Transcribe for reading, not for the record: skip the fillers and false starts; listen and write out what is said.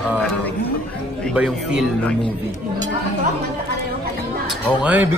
Iba yung feel ng movie. Oo nga eh.